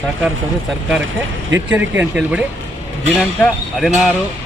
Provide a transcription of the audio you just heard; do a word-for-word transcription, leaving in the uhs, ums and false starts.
ಸಹಕಾರ ಸಂಘ ಸರ್ಕಾರಕ್ಕೆ ಎಚ್ಚರಿಕೆ ಅಂತ ಹೇಳ್ಬಿಡಿ. ದಿನಾಂಕ ಹದಿನಾರು.